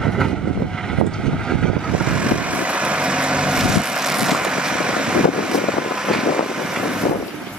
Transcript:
(no speech)